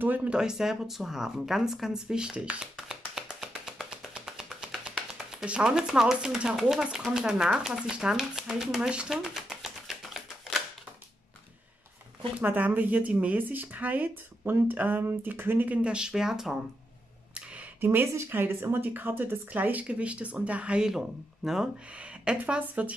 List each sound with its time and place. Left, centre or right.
0.0 s speech: right
0.3 s speech: centre
12.4 s speech: right
15.8 s speech: centre
17.7 s speech: right; by 21.0 s centre
21.4 s speech: centre
22.3 s a woman's voice: centre
22.6 s speech: right